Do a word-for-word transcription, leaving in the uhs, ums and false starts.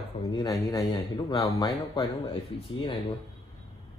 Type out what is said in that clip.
Hoặc như này, như này, như này thì lúc nào máy nó quay nó ở vị trí này luôn.